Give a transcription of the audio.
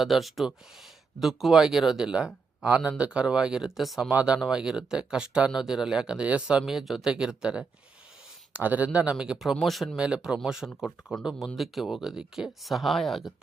ಅದಷ್ಟು ದುಃಖವಾಗಿರೋದಿಲ್ಲ, ಆನಂದಕರವಾಗಿರುತ್ತೆ, ಸಮಾಧಾನವಾಗಿರುತ್ತೆ, ಕಷ್ಟ ಅನ್ನೋದಿರಲ್ಲ. ಯಾಕಂದರೆ ಯೇಸ್ವಾಮಿಯೇ ಜೊತೆಗಿರ್ತಾರೆ. ಅದರಿಂದ ನಮಗೆ ಪ್ರಮೋಷನ್ ಮೇಲೆ ಪ್ರಮೋಷನ್ ಕೊಟ್ಕೊಂಡು ಮುಂದಕ್ಕೆ ಹೋಗೋದಕ್ಕೆ ಸಹಾಯ ಆಗುತ್ತೆ.